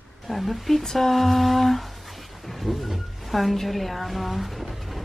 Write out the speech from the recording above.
We hebben pizza van Giuliano.